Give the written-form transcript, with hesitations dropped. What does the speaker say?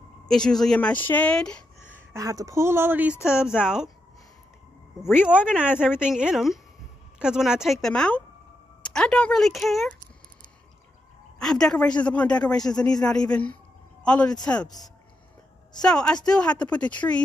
It's usually in my shed. I have to pull all of these tubs out, reorganize everything in them, because when I take them out, I don't really care. I have decorations upon decorations, and these not even all of the tubs. So I still have to put the tree.